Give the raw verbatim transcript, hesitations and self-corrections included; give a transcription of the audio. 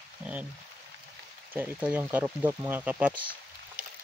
Ayan. Kaya ito yung karupdop mga kapaps.